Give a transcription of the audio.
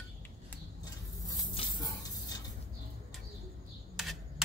(no speech)